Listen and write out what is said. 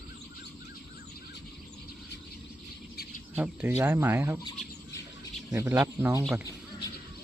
ครับเดี๋ยวย้ายหมายครับ เดี๋ยวไปรับน้องก่อน